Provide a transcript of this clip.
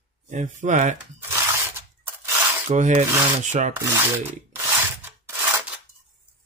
and flat. Go ahead now and sharpen the blade.